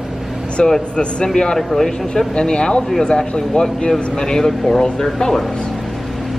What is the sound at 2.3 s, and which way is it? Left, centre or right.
Speech, left.